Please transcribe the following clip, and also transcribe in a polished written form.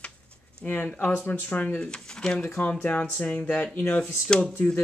And Osborne's trying to get him to calm down, saying that, you know, if you still do